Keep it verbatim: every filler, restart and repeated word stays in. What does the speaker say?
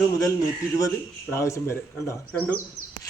മുതൽ നൂറ്റി ഇരുപത് പ്രാവശ്യം വരെ. കണ്ടോ? രണ്ടു.